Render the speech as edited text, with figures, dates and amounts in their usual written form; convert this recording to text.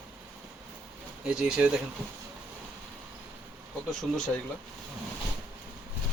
এই যে এই শাড়ি দেখেন তো কত সুন্দর শাড়িগুলো।